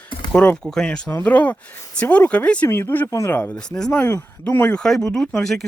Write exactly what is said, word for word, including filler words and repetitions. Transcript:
Коробку, звісно, на дрова. Ці во рукавиці мені дуже понравились. Не знаю, думаю, хай будуть на всякий.